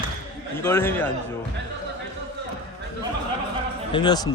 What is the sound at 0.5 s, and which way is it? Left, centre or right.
Speech, centre.